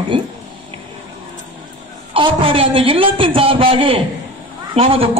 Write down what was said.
அப்படி அந்த இல்லத்தின் சார்பாக நமது.